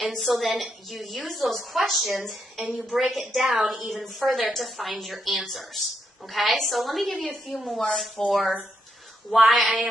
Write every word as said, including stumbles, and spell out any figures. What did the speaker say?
And so then you use those questions and you break it down even further to find your answers. Okay, so let me give you a few more for why I am.